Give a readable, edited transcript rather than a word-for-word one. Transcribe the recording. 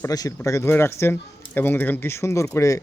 শিল্পটাকে ধরে রাখছেন এবং দেখেন কি সুন্দর করে।